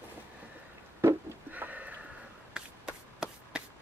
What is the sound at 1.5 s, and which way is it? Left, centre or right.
Sniff, right.